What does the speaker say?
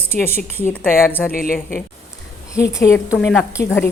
अशी खीर तयार झालेली आहे. ही खीर तुम्ही नक्की घरी.